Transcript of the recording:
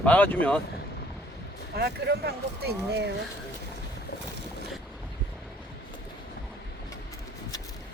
막아주면. 아, 그런 방법도 있네요.